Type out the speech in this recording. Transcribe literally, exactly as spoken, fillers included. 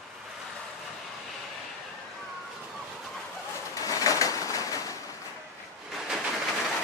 (no speech)